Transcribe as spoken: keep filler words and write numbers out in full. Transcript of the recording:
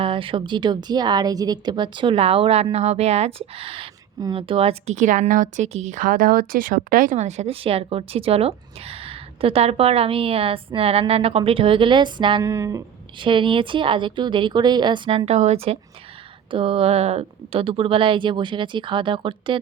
সবজি টবজি। আর এই যে দেখতে পাচ্ছ লাউ রান্না হবে আজ। তো আজ কী কী রান্না হচ্ছে, কী কী খাওয়া দাওয়া হচ্ছে সবটাই তোমাদের সাথে শেয়ার করছি, চলো। তো তারপর আমি রান্না রান্না কমপ্লিট হয়ে গেলে স্নান সেরে নিয়েছি। আজ একটু দেরি করেই স্নানটা হয়েছে। তো তো দুপুরবেলা এই যে বসে গেছি খাওয়া দাওয়া করতে।